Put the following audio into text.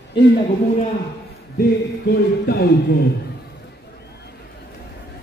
En la comuna de Coltauco.